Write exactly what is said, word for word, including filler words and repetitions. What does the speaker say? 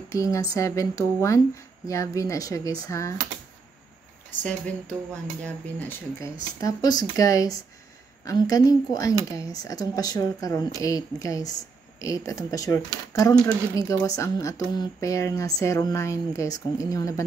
Nga seven two one, yabi na siya guys ha. seven two one, yabi na siya guys. Tapos guys, ang kaning kuan guys, atong pa-sure karon eight guys. eight atong pa-sure. Karon ra gyud ni gawas ang atong pair nga zero nine guys, kung inyong naban